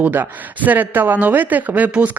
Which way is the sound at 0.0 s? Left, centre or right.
Right.